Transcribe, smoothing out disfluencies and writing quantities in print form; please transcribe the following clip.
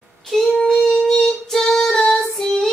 君にジェラシー。